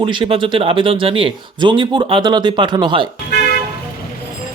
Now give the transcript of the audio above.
Police হেফাজতের আবেদন জানিয়ে জঙ্গিপুর আদালতে পাঠানো হয়।